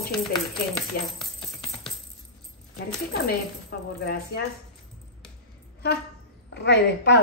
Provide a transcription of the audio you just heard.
Mucha inteligencia. Clarifícame, por favor, gracias. ¡Ja! Rey de espadas.